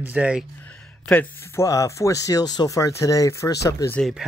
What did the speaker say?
Wednesday. Fed four seals so far today. First up is a